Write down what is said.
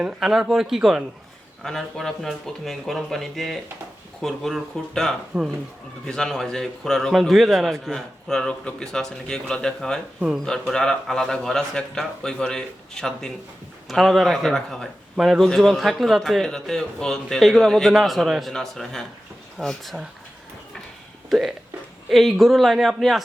আনার পরে কি করেন? আনার পর আপনার প্রথমে গরম পানি দিয়ে গরুর খুরটা ভেজানো হয়, যে খুরা রোগ মানে ধুয়ে দেন আর কি। হ্যাঁ, খুরা রোগ টোগ কিছু আছে নাকি এগুলো দেখা হয়। তারপরে আলাদা ঘর আছে একটা, ওই ঘরে 7 দিন মানে আলাদা রাখেন। রাখা হয়, মানে রোগ জীবাণু থাকলে যাতে এইগুলোর মধ্যে না ছড়ায়। না ছড়ায়, হ্যাঁ। আচ্ছা, তো এই গরুর লাইনে আপনি।